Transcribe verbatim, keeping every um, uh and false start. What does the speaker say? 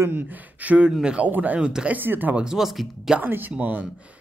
Schön rauchen einunddreißiger Tabak. Sowas geht gar nicht, Mann.